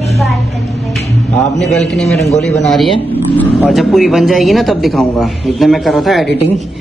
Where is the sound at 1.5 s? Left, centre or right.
Centre.